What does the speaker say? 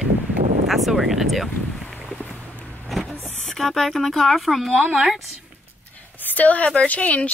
That's what we're gonna do. Just got back in the car from Walmart. Still have our change.